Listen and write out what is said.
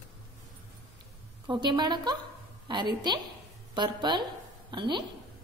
okay બાળકો, આ રીતે પર્પલ અને